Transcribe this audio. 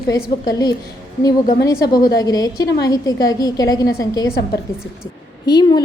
ಫೇಸ್ಬುಕ್ಕಲ್ಲಿ ನೀವು ಗಮನಿಸಬಹುದಾಗಿದೆ. ಹೆಚ್ಚಿನ ಮಾಹಿತಿಗಾಗಿ ಕೆಳಗಿನ ಸಂಖ್ಯೆಗೆ ಸಂಪರ್ಕಿಸಿ. ಈ ಮೂಲಕ.